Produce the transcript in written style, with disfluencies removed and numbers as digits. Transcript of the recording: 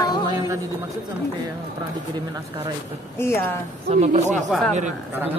Bunga yang tadi dimaksud sama kayak yang pernah dikirimin Askara itu. Iya. Sama persis, mirip.